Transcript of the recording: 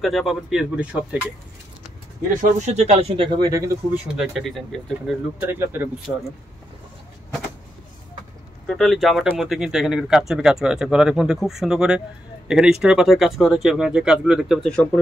যা পাবেন PS boutique shop থেকে। এটা সর্বশেষ যে কালেকশন দেখাবো এটা কিন্তু খুবই সুন্দর একটা ডিজাইন। দেখুন লুকটা দেখলে আপনারা বুঝতে পারবেন। টোটালি জামাটার মধ্যে কিন্তু এখানে কিন্তু কারচুপি কাজ করা আছে। গলার মধ্যে খুব সুন্দর করে এখানে স্টোনের পাথরের কাজ করা হচ্ছে। এখানে যে কাজগুলো দেখতে পাচ্ছেন সম্পূর্ণ।